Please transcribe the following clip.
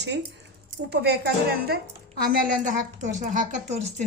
ಉಪ್ಪು ಬೇಕಾದ್ರೆ ಅಂದ್ರೆ ಆಮೇಲೆ ಅಂದ ಹಾಕ ತೋರಿಸ್ತೀನಿ.